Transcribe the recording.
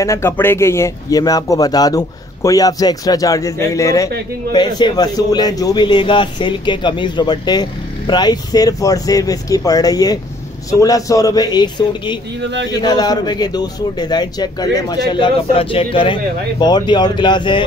है ना कपड़े के ही हैं, ये मैं आपको बता दूं, कोई आपसे एक्स्ट्रा चार्जेस नहीं ले रहे, पैसे वसूल हैं। जो भी लेगा सिल्क के कमीज दुपट्टे, प्राइस सिर्फ और सिर्फ इसकी पड़ रही है 1600 रुपए एक सूट की, 3000 रुपए के दो suit. Design check कर ले माशाल्लाह, कपड़ा चेक करें, बहुत ही आउट क्लास है।